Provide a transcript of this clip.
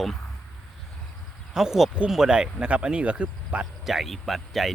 ม เฮาควบคุมบ่ได้นะครับ อันนี้ก็คือปัจจัยอีกปัจจัย